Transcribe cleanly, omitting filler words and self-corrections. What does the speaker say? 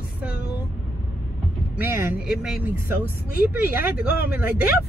So, man, it made me so sleepy. I had to go home and lay down.